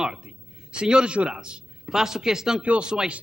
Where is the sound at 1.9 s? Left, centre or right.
Centre.